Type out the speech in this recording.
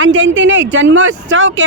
જયંતિ નહીં, જન્મોત્સવ.